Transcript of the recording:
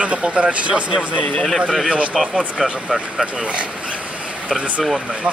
На полтора часа. Трехдневный электровелопоход, скажем так, такой вот традиционный.